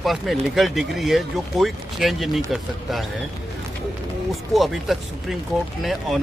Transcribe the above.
पास में legal degree है जो कोई चेंज नहीं कर सकता है, उसको अभी तक सुप्रीम कोर्ट ने।